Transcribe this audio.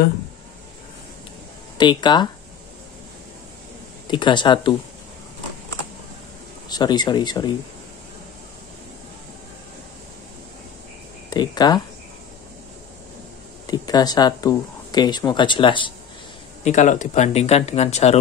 TK 31. Sorry. TK 31. Oke, semoga jelas. Ini kalau dibandingkan dengan jarum.